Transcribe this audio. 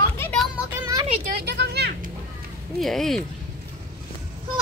Cái đôn Pokemon thì chừa cho con nha. Cái gì?